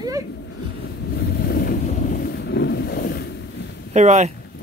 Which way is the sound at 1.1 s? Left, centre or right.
Left.